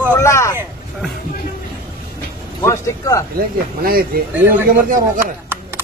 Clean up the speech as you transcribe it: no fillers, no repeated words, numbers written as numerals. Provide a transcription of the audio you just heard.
ಮನೆಗೆ ಐತಿ. ನೀವು ಹುಡುಗಿ ಬರ್ತೀವಿ, ಅವ್ರು ಹೋಗಾರ.